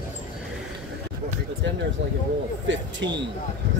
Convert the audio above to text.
But then there's like a roll of 15.